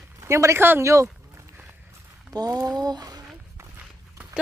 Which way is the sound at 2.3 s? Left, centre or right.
Right.